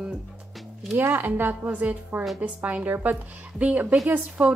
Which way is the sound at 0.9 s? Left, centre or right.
Right.